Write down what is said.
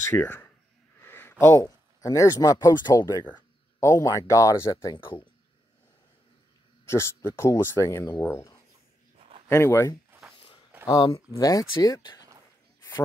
Here. Oh, and there's my post hole digger. Oh my God, is that thing cool. Just the coolest thing in the world. Anyway, that's it.